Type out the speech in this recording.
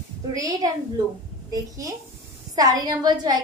Red and blue. देखिए, sari number जाएगी।